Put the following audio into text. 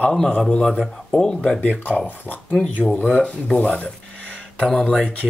Алмага болады. Ол да бек кавыфлыктынъ йолы болады. Тамамлай.